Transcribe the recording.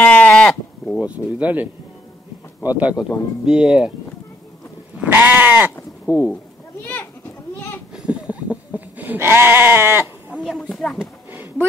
Вот, видали? Вот так вот вам. Бе. Фу. Ко мне, ко мне. Ко мне быстро.